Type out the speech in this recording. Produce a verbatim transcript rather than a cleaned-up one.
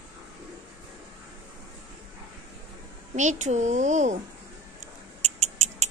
Mithu.